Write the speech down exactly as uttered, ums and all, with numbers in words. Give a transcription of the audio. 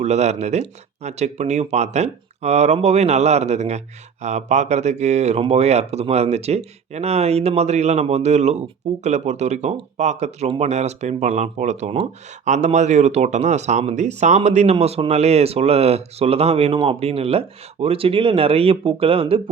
உள்ளதாக இருந்தது. நான் செக் பண்ணியும் பார்த்தேன். ரொம்பவே நல்லா இருந்ததுங்க. பார்க்குறதுக்கு ரொம்பவே அற்புதமாக இருந்துச்சு. ஏன்னா இந்த மாதிரிலாம் நம்ம வந்து லோ பூக்களை பொறுத்த வரைக்கும் பார்க்கறதுக்கு ரொம்ப நேரம் ஸ்பெண்ட் பண்ணலாம் போல் தோணும். அந்த மாதிரி ஒரு தோட்டம் தான் சாமந்தி. சாமந்தி நம்ம சொன்னாலே சொல்ல சொல்ல தான் வேணும் அப்படின்னு இல்லை. ஒரு செடியில் நிறைய பூக்களை வந்து.